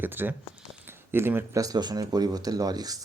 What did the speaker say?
ক্ষেত্রে element plus লোশনের পরিবর্তে লরিক্স।